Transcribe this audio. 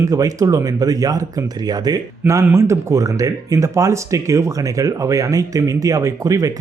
எங்கு வைத்துள்ளோம் என்பது யாருக்கும் தெரியாது. நான் மீண்டும் கூறுகின்றேன், இந்த பாலிஸ்டிக் ஏவுகணைகள் அவை அனைத்தும் இந்தியாவை குறிவைக்க